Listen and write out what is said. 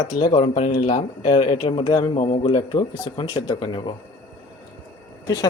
পাতিলে গরম পানি নিলাম, এটার মধ্যে আমি মোমোগুলো একটু কিছুক্ষণ সেদ্ধ করে নেব।